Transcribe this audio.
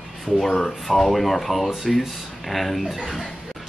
for following our policies and.